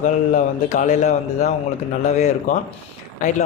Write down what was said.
பகலில் வந்து காலையில் வந்து தான் உங்களுக்கு நல்லாவே இருக்கும். நைட்டில்.